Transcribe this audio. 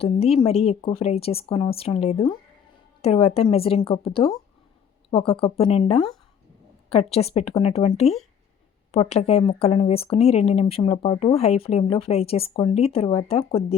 మరీ ఎక్కువ ఫ్రై చేసుకోని అవసరం లేదు. తర్వాత మెజరింగ్ కప్పుతో ఒక కప్పు నిండా కట్ చేసి పెట్టుకున్నటువంటి పొట్లకాయ ముక్కలను వేసుకుని 2 నిమిషంల పాటు హై ఫ్లేమ్లో ఫ్రై చేసుకోండి. తరువాత కొద్ది.